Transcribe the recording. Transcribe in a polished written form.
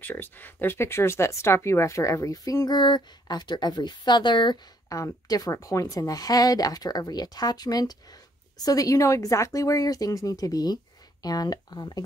There's pictures that stop you after every finger, after every feather, different points in the head, after every attachment, so that you know exactly where your things need to be and